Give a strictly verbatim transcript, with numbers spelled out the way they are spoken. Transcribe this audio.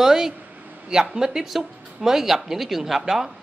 Mới gặp, mới tiếp xúc, mới gặp những cái trường hợp đó.